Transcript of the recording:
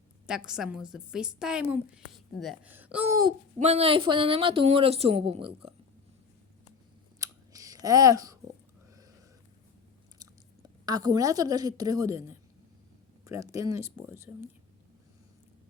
Так само з FaceTime. Де. Ну, в мене айфона нема, тому може в цьому помилка. Ще що? Акумулятор держить 3 години при активному использовании.